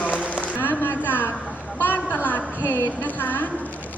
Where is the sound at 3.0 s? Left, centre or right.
Left.